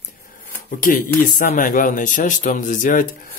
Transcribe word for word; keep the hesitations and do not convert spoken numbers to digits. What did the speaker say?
Окей, и самая главная часть, что вам надо сделать.